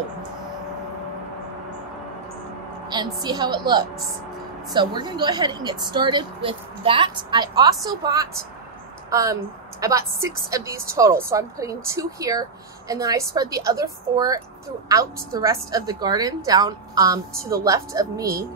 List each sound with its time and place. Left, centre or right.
2.9 s a woman's voice: centre